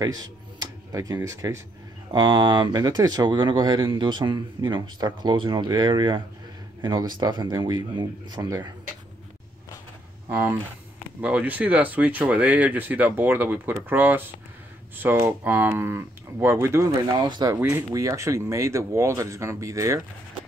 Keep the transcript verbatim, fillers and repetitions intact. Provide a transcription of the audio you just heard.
Face, like in this case. Um, and that's it. So we're gonna go ahead and do some, you know, start closing all the area and all the stuff, and then we move from there. Um, well, you see that switch over there, you see that board that we put across. So um, what we're doing right now is that we, we actually made the wall that is gonna be there.